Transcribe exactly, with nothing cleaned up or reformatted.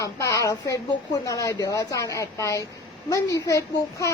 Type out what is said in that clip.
ามไปอ่ะแล้วเฟซบุ๊กคุณอะไร เดี๋ยวอาจารย์ add ไป ไม่มี เฟซบุ๊กค่ะ